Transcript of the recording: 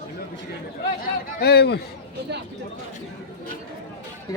এই।